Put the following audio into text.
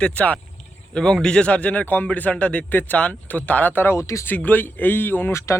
চান এবং ডিজে সার্জেনের কম্পিটিশানটা দেখতে চান, তো তারা তারা অতি শীঘ্রই এই অনুষ্ঠান।